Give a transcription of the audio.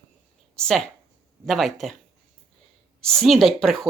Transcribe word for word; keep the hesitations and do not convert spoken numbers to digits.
Все, давайте. Снідать приходьте.